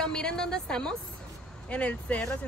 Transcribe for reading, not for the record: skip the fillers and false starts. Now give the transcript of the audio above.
Miren dónde estamos. En el cerro.